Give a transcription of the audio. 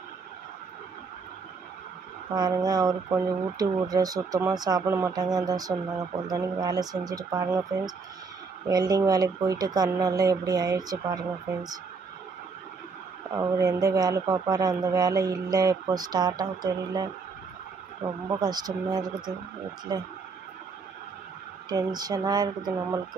பாருங்கள், அவருக்கு கொஞ்சம் ஊட்டி விட்றேன். சுத்தமாக சாப்பிட மாட்டாங்க அதான் சொன்னாங்க. பொழுதன்னைக்கு வேலை செஞ்சுட்டு பாருங்கள் ஃப்ரெண்ட்ஸ், வெல்டிங் வேலைக்கு போயிட்டு கண்ணெல்லாம் எப்படி ஆயிடுச்சு பாருங்கள் ஃப்ரெண்ட்ஸ். அவர் எந்த வேலை பார்ப்பாரு, அந்த வேலை இல்லை, எப்போ ஸ்டார்ட் ஆகும் தெரியல. ரொம்ப கஷ்டமாக இருக்குது வீட்டில், டென்ஷனாக இருக்குது நம்மளுக்கு.